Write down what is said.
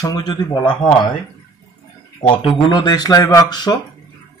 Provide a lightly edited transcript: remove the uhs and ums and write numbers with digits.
সঙ্গে যদি বলা হয় কতগুলো দেশলাই বাক্স?